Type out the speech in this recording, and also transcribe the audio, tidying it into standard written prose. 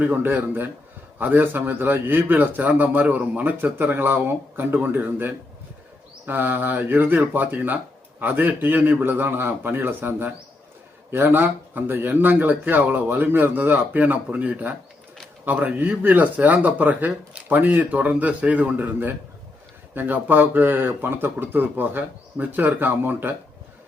கொண்டே இருந்தேன். அதே சமயத்தில் ஈபியில் சேர்ந்த மாதிரி ஒரு மனச்சித்திரங்களாகவும் கண்டு கொண்டிருந்தேன். இறுதியில் பார்த்தீங்கன்னா அதே டிஎன்இபியில் தான் நான் பணியில் சேர்ந்தேன். ஏன்னா அந்த எண்ணங்களுக்கு அவ்வளோ வலிமையாக இருந்தது அப்பயே நான் புரிஞ்சுக்கிட்டேன். அப்புறம் இபியில் சேர்ந்த பிறகு பணியை தொடர்ந்து செய்து கொண்டிருந்தேன். எங்கள் அப்பாவுக்கு பணத்தை கொடுத்தது போக மிச்சம் இருக்க அமௌண்ட்டை